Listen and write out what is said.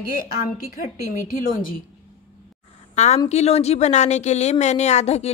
आम की खट्टी मीठी लौंजी। आम की लौंजी बनाने के लिए मैंने आधा किलो।